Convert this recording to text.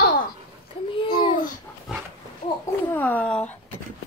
Come here. Aw.